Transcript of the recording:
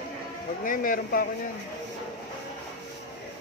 Wag na yun, meron pa ako niyan.